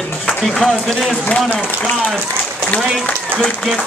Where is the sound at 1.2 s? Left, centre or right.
Left.